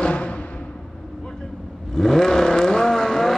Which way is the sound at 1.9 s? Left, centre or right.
Centre.